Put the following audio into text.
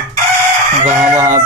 वहाँ वहाँ।